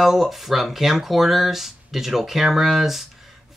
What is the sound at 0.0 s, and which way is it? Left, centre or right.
Speech, centre.